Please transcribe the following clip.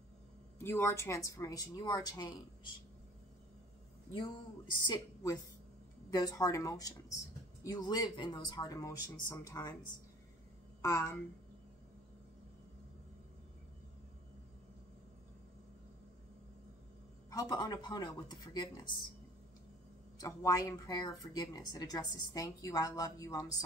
You are transformation. You are change. You sit with those hard emotions. You live in those hard emotions sometimes. Ho'oponopono with the forgiveness. It's a Hawaiian prayer of forgiveness. It addresses thank you, I love you, I'm sorry.